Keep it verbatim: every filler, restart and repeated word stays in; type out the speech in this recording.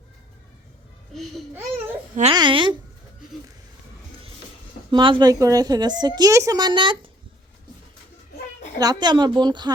হ্যাঁ, মাছ বাই করে রেখে গেছে। কি হয়েছে মান্নাত? রাতে আমার বোন খা।